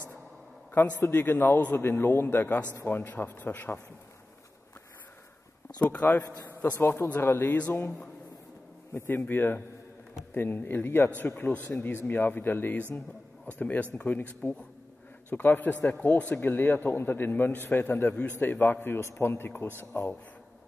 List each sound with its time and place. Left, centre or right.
0.7 s a man's voice: left
5.8 s a man's voice: left
6.6 s a man's voice: left
9.2 s a man's voice: left
13.6 s a man's voice: left